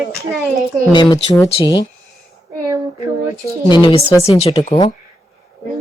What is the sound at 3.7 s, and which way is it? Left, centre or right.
Speech, centre.